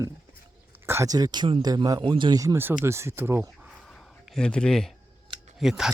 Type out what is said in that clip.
가지를 키우는 데만 온전히 힘을 쏟을 수 있도록 얘네들이 이게 다.